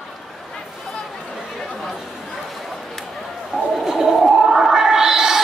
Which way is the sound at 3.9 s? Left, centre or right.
Centre.